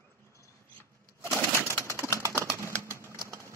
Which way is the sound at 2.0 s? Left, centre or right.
Right.